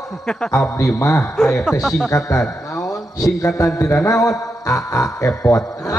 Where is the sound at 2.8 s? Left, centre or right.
Left.